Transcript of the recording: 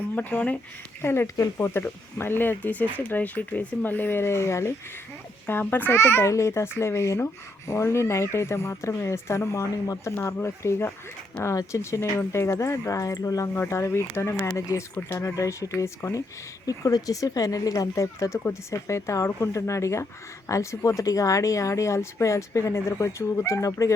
అమ్మట్లోనే టాయిలెట్కి వెళ్ళిపోతాడు. మళ్ళీ అది తీసేసి డ్రై షీట్ వేసి మళ్ళీ వేరే వేయాలి. ప్యాంపర్స్ అయితే డైలీ అయితే అసలే వేయను, ఓన్లీ నైట్ అయితే మాత్రం వేస్తాను. మార్నింగ్ మొత్తం నార్మల్గా ఫ్రీగా చిన్న చిన్నవి ఉంటాయి కదా డ్రాయర్లు, లంగోటాలు, వీటితోనే మేనేజ్ చేసుకుంటాను డ్రై షీట్ వేసుకొని. ఇక్కడ వచ్చేసి ఫైనల్లీ అంత అయిపోతుంది. కొద్దిసేపు అయితే ఆడుకుంటున్నాడు, ఇక అలసిపోతాడు. ఇక ఆడి ఆడి అలసిపోయి అలసిపోయి ఇక నిద్రకు వచ్చి ఊగుతున్నప్పుడు.